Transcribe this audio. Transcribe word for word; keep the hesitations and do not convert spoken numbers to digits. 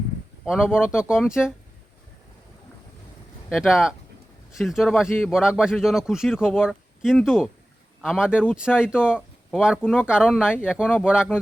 অনবরত কমছে। এটা শিলচরবাসী, বরাকবাসীর জন্য খুশির খবর, কিন্তু আমাদের উৎসাহিত হওয়ার কোনো কারণ নাই। এখনও বরাক নদী।